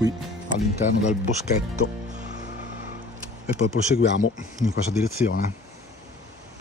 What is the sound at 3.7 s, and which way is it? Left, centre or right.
Speech, left.